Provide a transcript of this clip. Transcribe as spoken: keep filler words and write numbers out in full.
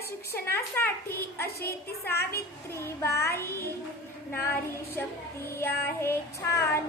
शिक्षणासाठी अशी ती सावित्रीबाई, नारी शक्ती आहे छान.